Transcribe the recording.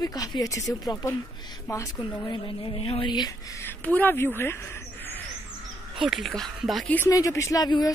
भी काफ़ी अच्छे से प्रॉपर मास्क उन लोगों ने पहने हुए हैं। और ये पूरा व्यू है होटल का। बाकी इसमें जो पिछला व्यू है।